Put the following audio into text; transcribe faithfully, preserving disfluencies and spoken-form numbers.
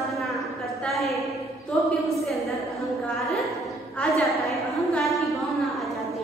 साधना करता है तो भी उसके अंदर अहंकार आ जाता है, अहंकार की भावना आ जाती है।